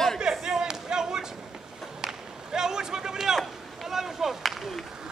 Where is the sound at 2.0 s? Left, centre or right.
Centre.